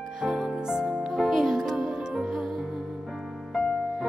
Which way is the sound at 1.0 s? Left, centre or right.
Centre.